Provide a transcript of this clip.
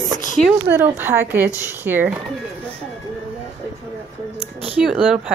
Cute little package here. Cute little package.